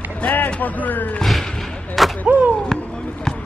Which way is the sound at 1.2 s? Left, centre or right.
Centre.